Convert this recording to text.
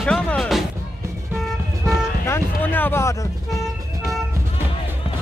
Kirmes. Ganz unerwartet.